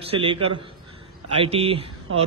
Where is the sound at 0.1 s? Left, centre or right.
Centre.